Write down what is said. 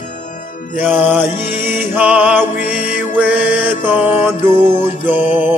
Ya yi ha wiwe tán do yọ.